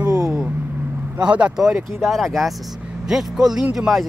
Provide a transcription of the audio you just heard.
Na rodatória aqui da Aragarças. Gente, ficou lindo demais.